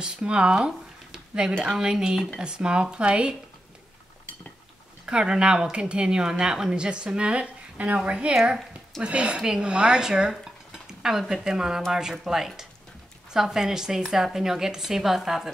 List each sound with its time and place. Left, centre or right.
0.0 s a woman's voice: centre
5.0 s a woman's voice: centre